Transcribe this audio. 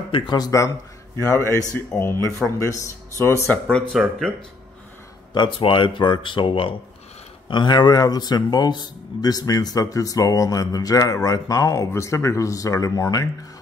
Because then you have AC only from this. So a separate circuit. That's why it works so well. And here we have the symbols. This means that it's low on energy right now, obviously, because it's early morning.